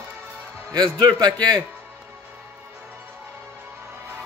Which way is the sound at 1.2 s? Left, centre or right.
Right.